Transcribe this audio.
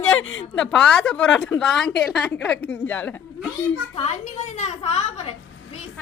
இந்த பாச போராட்டம் தாங்க எல்லாம் கிடக்குஞ்சால. தண்ணி கொஞ்சம் நாங்க சாப்பிட்றேன்.